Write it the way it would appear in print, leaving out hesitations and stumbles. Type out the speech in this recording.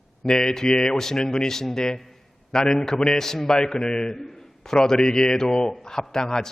내 뒤에 오시는 분이신데 나는 그분의 신발끈을 풀어드리기에도 합당하지.